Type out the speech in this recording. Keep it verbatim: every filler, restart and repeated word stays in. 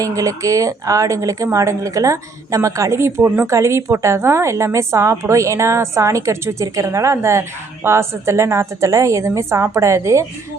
எங்களுக்கு ஆடுங்களுக்கு மாடுங்களுக்கெல்லாம் நம்ம கழுவி போடணும். கழுவி போட்டால் தான் எல்லாமே சாப்பிடும். ஏன்னா சாணி கரைச்சி வச்சுருக்கிறதுனால அந்த வாசத்தில் நாற்றத்தில் எதுவுமே சாப்பிடாது.